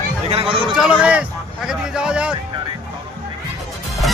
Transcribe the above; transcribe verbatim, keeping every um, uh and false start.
এখানে কতগুলো? চলো বেশ, আগে দিকে যাওয়া যাক।